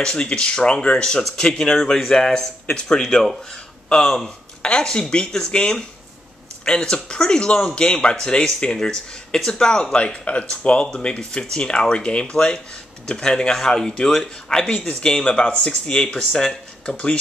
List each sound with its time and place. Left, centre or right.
0.0 s speech: centre